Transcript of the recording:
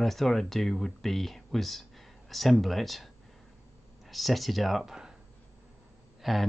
What I thought I'd do was assemble it, set it up, and